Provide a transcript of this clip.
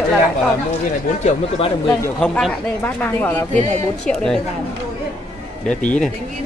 Đây đang bảo là mua viên này 4 triệu mới có bán được 10 triệu không? Bác ạ, đây bác đang bảo là viên này 4 triệu đây cả nhà. Bé tí này.